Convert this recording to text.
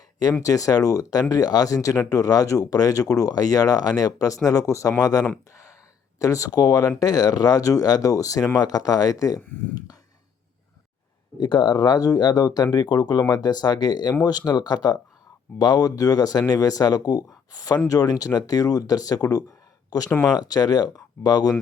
ఏం చేశాడు? తండ్రి ఆశించినట్టు రాజు ప్రయోజకుడు అయ్యాడా అనే ప్రశ్నలకు సమాధానం తెలుసుకోవాలంటే రాజు యాదవ్ సినిమా కథ అయితే. ఇక రాజు యాదవ్ తండ్రి కొడుకుల మధ్య సాగే ఎమోషనల్ కథ, భావోద్వేగ సన్నివేశాలకు ఫన్ జోడించిన తీరు దర్శకుడు కృష్ణమాచార్య బాగుంది.